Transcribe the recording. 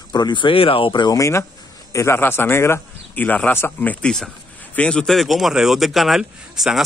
Prolifera o predomina es la raza negra y la raza mestiza. Fíjense ustedes cómo alrededor del canal se han